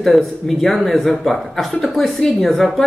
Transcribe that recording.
Это медианная зарплата. А что такое средняя зарплата?